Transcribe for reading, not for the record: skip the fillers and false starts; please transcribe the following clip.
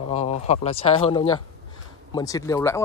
hoặc là xa hơn đâu nha. Mình xịt liều loãng.